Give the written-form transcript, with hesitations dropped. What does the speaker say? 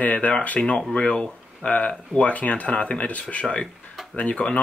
Here, they're actually not real working antenna, I think they're just for show. And then you've got a